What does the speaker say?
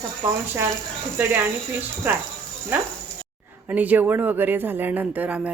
पाहुणचार खिचडी आणि fish fry ना. आणि जेवण वगैरे झाल्यानंतर आम्ही.